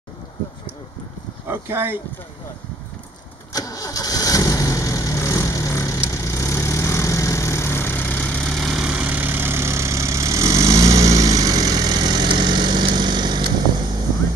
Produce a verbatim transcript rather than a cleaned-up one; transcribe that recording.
Okay.